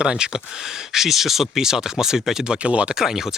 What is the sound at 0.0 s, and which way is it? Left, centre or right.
Speech, right.